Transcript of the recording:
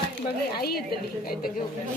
बघ, आई येतली काय तर घेऊ.